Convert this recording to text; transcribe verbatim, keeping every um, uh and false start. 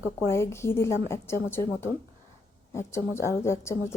কড়াইয়ে ঘি দিলাম এক চামচের মতন, এক চামচ আরও এক চামচ।